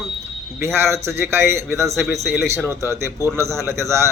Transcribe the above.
बिहारचं जे काही विधानसभेचं इलेक्शन होतं ते पूर्ण झालं, त्याचा.